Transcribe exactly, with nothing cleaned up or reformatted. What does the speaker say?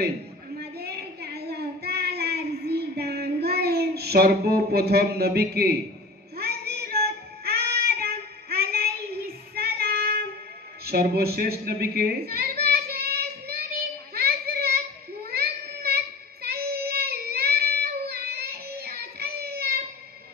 আমাদেরকে আল্লাহ তাআলা রিজিক দান করেন। সর্বপ্রথম নবী কে? হযরত আদম আলাইহিস সালাম। সর্বশেষ নবী কে? সর্বশেষ নবী হযরত মুহাম্মদ সাল্লাল্লাহু আলাইহি ওয়াসাল্লাম।